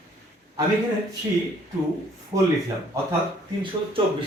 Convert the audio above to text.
আমি এখানে 3 2 4 লিখলাম, অর্থাৎ 324।